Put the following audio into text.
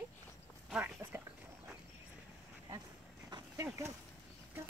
All right, let's go. There, go. Go.